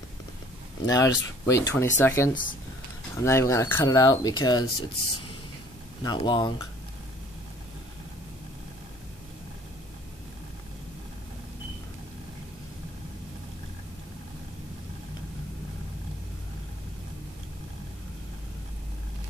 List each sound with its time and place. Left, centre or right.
0.8 s speech: centre
6.0 s speech: centre